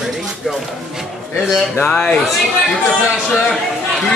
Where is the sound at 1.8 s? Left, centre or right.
Left.